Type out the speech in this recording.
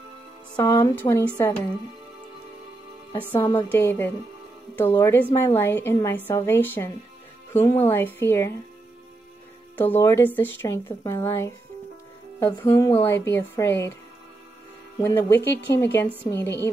Psalm 27, a Psalm of David. The Lord is my light and my salvation. Whom will I fear? The Lord is the strength of my life. Of whom will I be afraid? When the wicked came against me to eat